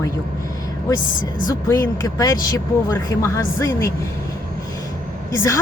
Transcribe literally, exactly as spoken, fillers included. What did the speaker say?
Ось зупинки, перші поверхи, магазини. І.